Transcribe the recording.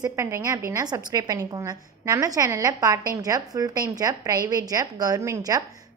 Visit பண்ணுறீங்க அப்படின்னா subscribe பண்ணிக்கோங்க. நம்ம சேனலில் part time job, full time job, private job, government job.